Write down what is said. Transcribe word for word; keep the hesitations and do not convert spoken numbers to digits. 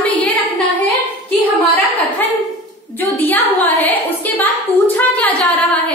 ये रखना है कि हमारा कथन जो दिया हुआ है उसके बाद पूछा क्या जा रहा है।